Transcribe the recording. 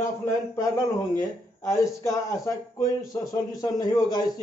Graph line parallel होंगे। इसका ऐसा कोई सॉल्यूशन नहीं होगा इस।